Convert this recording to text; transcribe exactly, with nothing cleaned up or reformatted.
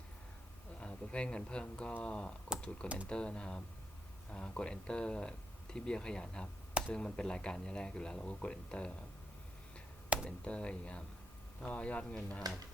อ่าประเภทเงินเพิ่มก็กดจุดกด enter นะครับ อ่ากด enter ที่เบี้ยขยันครับ ซึ่งมันเป็นรายการแรกอยู่แล้ว เราก็กด enter ครับ กด enter อีกครับ ก็ยอดเงินนะครับ